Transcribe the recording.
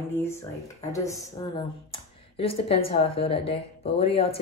90s. Like, I don't know. It just depends how I feel that day. But what do y'all